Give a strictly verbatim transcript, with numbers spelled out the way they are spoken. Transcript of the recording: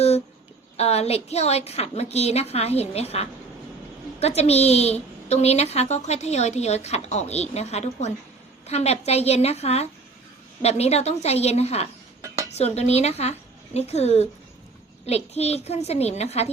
เอ่อเหล็กที่ออยขัดเมื่อกี้นะคะเห็นไหมคะ ก็จะมีตรงนี้นะคะ ก็ค่อยทยอยทยอยขัดออกอีกนะคะ ทุกคนทำแบบใจเย็นนะคะ แบบนี้เราต้องใจเย็นนะคะ ส่วนตัวนี้นะคะ นี่คือ เหล็กที่ขึ้นสนิมนะคะ